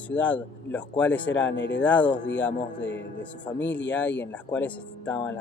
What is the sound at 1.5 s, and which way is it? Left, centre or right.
Speech, left.